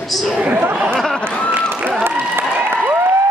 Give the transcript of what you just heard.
So.